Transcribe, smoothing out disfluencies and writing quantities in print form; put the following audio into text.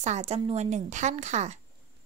ษาจำนวน 1 ท่านค่ะ